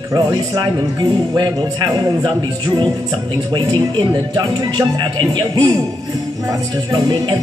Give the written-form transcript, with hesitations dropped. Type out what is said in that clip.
Crawly slime and goo, werewolves howl and zombies drool. Something's waiting in the dark to jump out and yell boo. Monsters roaming.